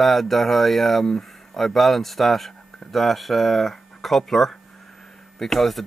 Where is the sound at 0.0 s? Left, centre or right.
Centre.